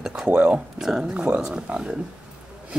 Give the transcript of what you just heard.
The coil, so the coil's grounded.